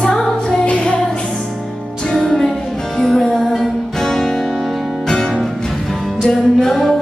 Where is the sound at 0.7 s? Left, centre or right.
Left.